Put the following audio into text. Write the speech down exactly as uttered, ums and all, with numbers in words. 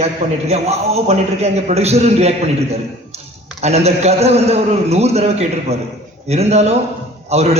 React பண்ணிட்டு இருக்கேன், வா பண்ணிட்டு இருக்கேன். எங்கள் ப்ரொடியூசரும் ரியாக்ட் பண்ணிட்டு இருக்காரு. அண்ட் அந்த கதை வந்து அவர் ஒரு நூறு தடவை கேட்டிருப்பாரு. இருந்தாலும் அவரோட.